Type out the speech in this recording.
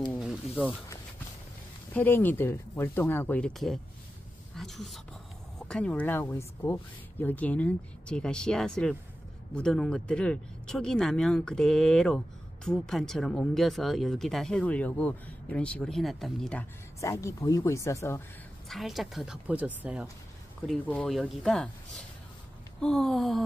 이거 패랭이들 월동하고 이렇게 아주 소복하니 올라오고 있고, 여기에는 제가 씨앗을 묻어놓은 것들을 촉이 나면 그대로 두판처럼 옮겨서 여기다 해놓으려고 이런 식으로 해놨답니다. 싹이 보이고 있어서 살짝 더 덮어줬어요. 그리고 여기가